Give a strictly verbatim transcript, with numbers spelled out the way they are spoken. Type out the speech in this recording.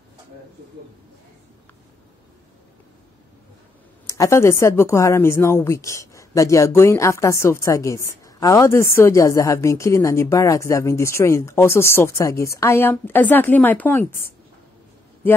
I thought they said Boko Haram is not weak, that they are going after soft targets. Are all these soldiers that have been killing and the barracks that have been destroying also soft targets? I am exactly my point. They